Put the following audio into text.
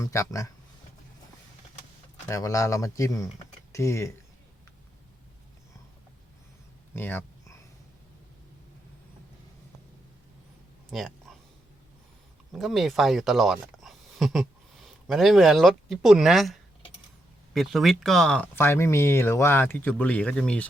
จับนะ แต่เวลาเรามาจิ้มที่ นี่ครับ เนี่ย มันก็มีไฟอยู่ตลอดอะ มันไม่เหมือนรถญี่ปุ่นนะ ปิดสวิตช์ก็ไฟไม่มีหรือว่าที่จุดบุหรี่ก็จะมี